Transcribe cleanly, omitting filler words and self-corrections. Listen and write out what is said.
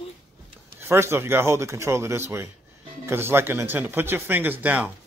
First off, you got to hold the controller this way, because it's like a Nintendo. Put your fingers down.